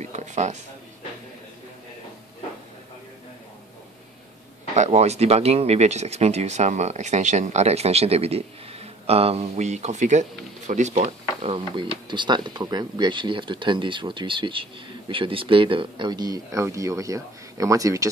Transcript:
Quite fast. But while it's debugging, maybe I just explain to you some other extension that we did. We configured for this board, to start the program, we actually have to turn this rotary switch, which will display the LED over here. And once it reaches